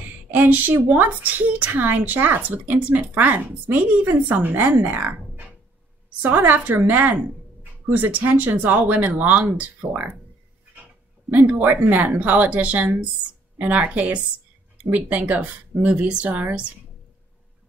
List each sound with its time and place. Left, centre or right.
0.3 s speech: right
11.6 s speech: right